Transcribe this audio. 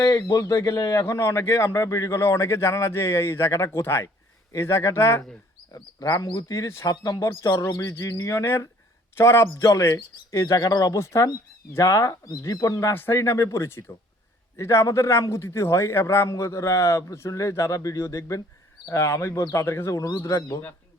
বলতে গেলে এখন অনেকে আমরা ভিডিও কলে অনেকে জানে না যে এই জায়গাটা কোথায়। এই জায়গাটা রামগতির 7 নম্বর চররমিজ ইউনিয়নের চরাবজলে এই জায়গাটার অবস্থান, যা রিপন নার্সারি নামে পরিচিত। এটা আমাদের রামগতিতে হয়। শুনলে যারা ভিডিও দেখবেন, আমি তাদের কাছে অনুরোধ রাখবো।